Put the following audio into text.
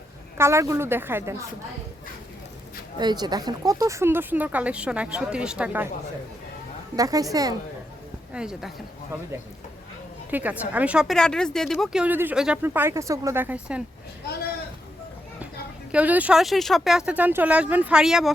কালারগুলো দেখায় দেন শুধু। এই যে দেখেন কত সুন্দর সুন্দর কালেকশন 130 টাকায় দেখাইছেন। এই যে দেখেন, সবই দেখেন। ঠিক আছে, আমি শপের অ্যাড্রেস দিয়ে দিব। কেউ যদি ওই যে আপনি পায়ের কাছে ওগুলো দেখাইছেন, কেউ যদি সরাসরি শপে আসতে চান চলে আসবেন ফারিয়া।